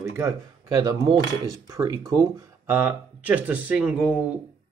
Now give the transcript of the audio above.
We go. Okay, the mortar is pretty cool. Just a single.